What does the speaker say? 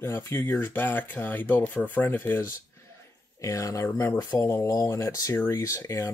a few years back. He built it for a friend of his, and I remember following along in that series. And